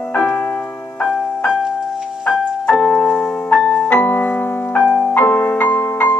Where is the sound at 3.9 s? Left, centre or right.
Left.